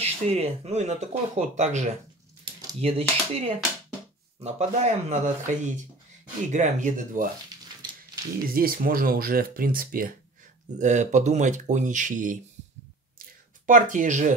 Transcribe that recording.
4. Ну и на такой ход также ед4. Нападаем, надо отходить. И играем ед2. И здесь можно уже, в принципе, подумать о ничьей. В партии же